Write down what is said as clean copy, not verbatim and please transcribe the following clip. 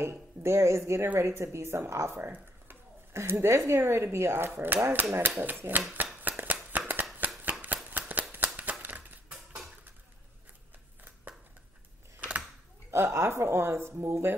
There is getting ready to be some offer. There's getting ready to be an offer. Why is the Knight of Cups here? An offer on moving.